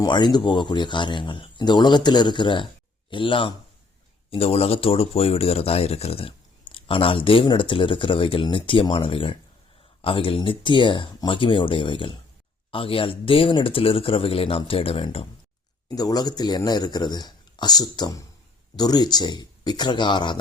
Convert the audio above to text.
அழிந்து போகக்கூடிய காரியங்கள். இந்த உலகத்தில் இருக்கிற எல்லாம் இந்த உலகத்தோடு போய்விடுகிறதா இருக்கிறது. ஆனால் தேவனிடத்தில் இருக்கிறவைகள் நித்தியமானவைகள், அவைகள் நித்திய மகிமையுடையவைகள். ஆகையால் தேவனிடத்தில் இருக்கிறவைகளை நாம் தேட வேண்டும். இந்த உலகத்தில் என்ன இருக்கிறது? அசுத்தம், துர்இச்சை, விக்கிரக ஆராதனை.